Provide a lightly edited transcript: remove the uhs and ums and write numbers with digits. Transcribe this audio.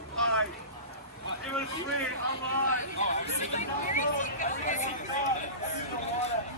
It was free online.